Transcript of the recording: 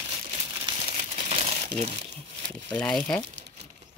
ये देखिए, ये प्लाई है।